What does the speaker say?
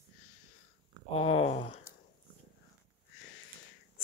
Oh.